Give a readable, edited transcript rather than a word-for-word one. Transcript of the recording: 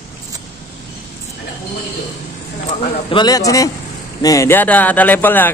Coba lihat sini. Nih, dia ada labelnya.